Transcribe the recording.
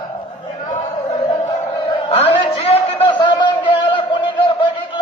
आणि जीएसटीचं सामान घ्यायला कोणी जर बघितलं.